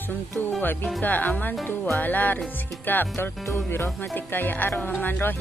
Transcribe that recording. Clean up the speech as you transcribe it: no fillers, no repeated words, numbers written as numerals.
Sumtu wa bika amantu wa ala rizkika aftartu bi rahmatika ya arhamar.